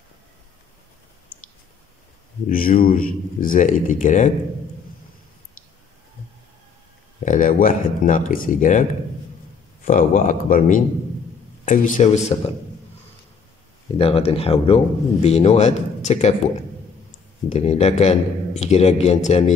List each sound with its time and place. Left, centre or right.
2.4 s speech: left
7.2 s speech: left
9.8 s speech: left
13.9 s a man's voice: left
17.5 s a man's voice: left